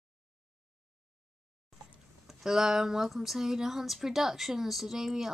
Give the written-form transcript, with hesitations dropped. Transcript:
Hello and welcome to Hayden Hunts Productions. Today we are